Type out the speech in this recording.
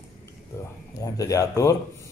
Tuh, ya, bisa diatur.